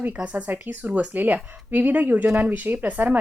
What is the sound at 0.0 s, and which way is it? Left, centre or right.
A woman's voice, right.